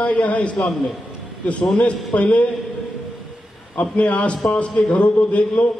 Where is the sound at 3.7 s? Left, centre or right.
Left.